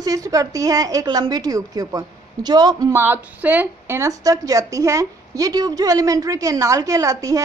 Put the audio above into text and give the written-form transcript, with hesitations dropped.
Consist करती है एक लंबी ट्यूब के ऊपर जो माउथ से एनस तक जाती है। ये ट्यूब जो एलिमेंट्री कैनाल कहलाती है।